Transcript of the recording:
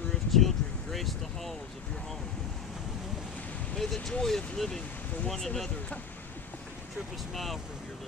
Of children grace the halls of your home. May the joy of living for one another trip a smile from your lips.